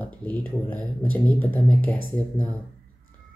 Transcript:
Late हो रहा है। मुझे नहीं पता मैं कैसे अपना।